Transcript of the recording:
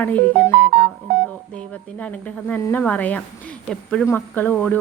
ഇരിക്കുന്നത് കേട്ടോ. എന്തോ ദൈവത്തിന്റെ അനുഗ്രഹം തന്നെ പറയാം. എപ്പോഴും മക്കൾ ഓടി.